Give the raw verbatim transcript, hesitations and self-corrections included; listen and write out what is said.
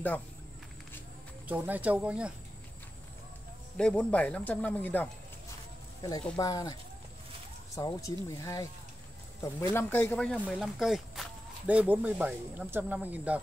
Đồng. Chồn Lai Châu các bác nhá. D bốn mươi bảy năm trăm năm mươi nghìn đồng. Cái này có ba này, sáu, chín, mười hai, tổng mười lăm cây các bác nhá, mười lăm cây. D bốn mươi bảy năm trăm năm mươi nghìn đồng.